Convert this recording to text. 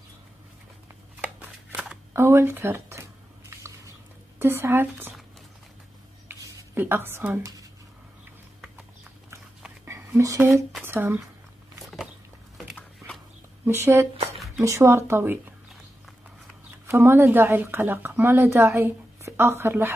أول كرت 9 الأغصان. مشيت مشوار طويل، فما له داعي القلق، ما له داعي في آخر لحظة.